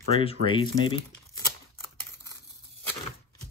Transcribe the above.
Braves, Rays, maybe.